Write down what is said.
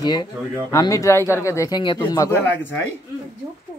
ये हम भी ट्राई करके देखेंगे तुम्बा को।